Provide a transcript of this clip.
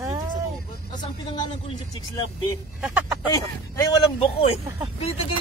Chicks sa buko. Tapos ang pinangalan ko rin sa Chicks Love din. Ay, walang buko eh. Galit na galit.